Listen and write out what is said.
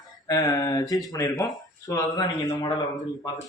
Change பண்ணியிருக்கோம். So அதுதான் நீங்கள் இந்த மாடலை வந்து நீங்கள் பார்த்து.